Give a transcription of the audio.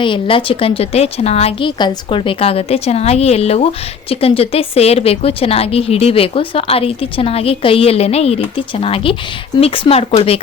ಎಲ್ಲ ಚಿಕನ್ ಜೊತೆ ಚೆನ್ನಾಗಿ ಕಲಿಸ್ಕೊಳ್ಬೇಕಾಗತ್ತೆ. ಚೆನ್ನಾಗಿ ಎಲ್ಲವೂ ಚಿಕನ್ ಜೊತೆ ಸೇರಬೇಕು, ಚೆನ್ನಾಗಿ ಹಿಡಿಬೇಕು. ಸೊ ಆ ರೀತಿ ಚೆನ್ನಾಗಿ ಕೈಯಲ್ಲೇ ಈ ರೀತಿ ಚೆನ್ನಾಗಿ ಮಿಕ್ಸ್ ಮಾಡ್ಕೊಳ್ಬೇಕು.